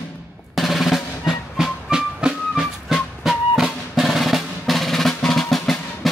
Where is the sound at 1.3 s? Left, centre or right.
Centre.